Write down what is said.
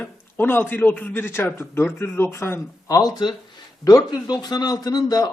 16 ile 31'i çarptık. 496. 496'nın da